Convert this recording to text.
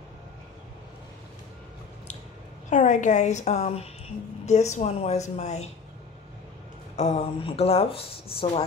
All right, guys, this one was my gloves, so I